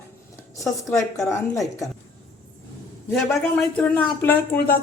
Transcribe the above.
Subscribe करा आणि like करा. हे बघा मैत्रिणी, आपला कुळदा.